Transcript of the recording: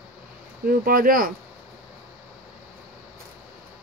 We will buy down.